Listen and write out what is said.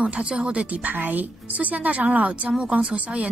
他最后的底牌。苏仙大长老将目光从萧炎。